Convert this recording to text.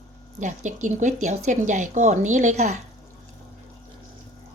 อยากจะกินก๋วยเตี๋ยวเส้นใหญ่ก็นี้เลยค่ะ